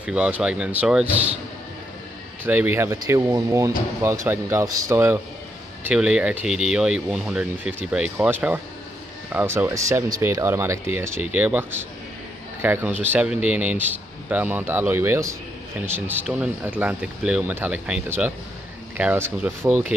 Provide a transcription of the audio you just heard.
Volkswagen in Swords. Today we have a 211 Volkswagen Golf Style 2 litre TDI 150 brake horsepower. Also a 7-speed automatic DSG gearbox. The car comes with 17-inch Belmont alloy wheels, finished in stunning Atlantic blue metallic paint as well. The car also comes with full key.